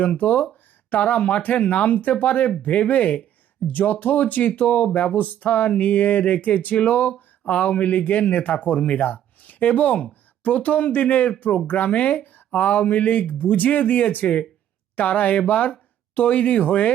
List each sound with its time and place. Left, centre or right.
0.2 s speech: left